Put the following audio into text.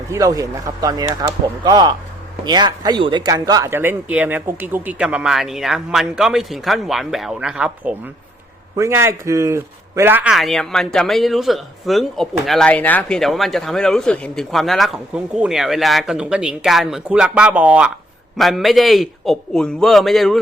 ที่เราเห็นนะครับตอนนี้นะครับผมก็เนี้ยถ้าอยู่ด้วยกันก็อาจจะเล่นเกมเนี้ยกุ๊กกิ๊กกุ๊กกิ๊กกันประมาณนี้นะ มันก็ไม่ถึงขั้นหวานแหววนะครับผม พูดง่ายๆคือเวลาอ่านเนี่ยมันจะไม่ได้รู้สึกซึ้งอบอุ่นอะไรนะ เพียงแต่ว่ามันจะทำให้เรารู้สึกเห็นถึงความน่ารักของทั้งคู่เนี่ยเวลากระหนุงกระหนิงกันเหมือนคู่รักบ้าบออ่ะมันไม่ได้อบอุ่นเวอร์ไม่ได้รู้